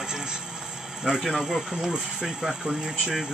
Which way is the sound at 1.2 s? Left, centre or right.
Centre.